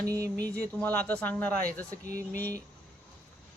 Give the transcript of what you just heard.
आणि मी जे तुम्हाला आता सांगणार आहे, जसं की मी